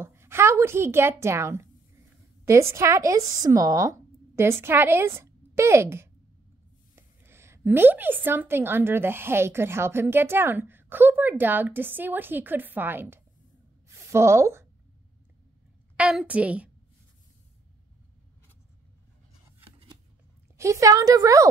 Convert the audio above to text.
How would he get down? This cat is small. This cat is big. Maybe something under the hay could help him get down. Cooper dug to see what he could find. Full, empty. He found a rope.